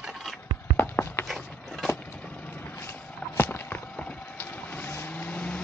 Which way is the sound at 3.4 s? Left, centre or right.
Left.